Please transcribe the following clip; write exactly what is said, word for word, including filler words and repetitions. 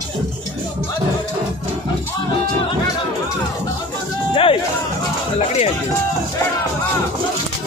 जय लकड़ी है।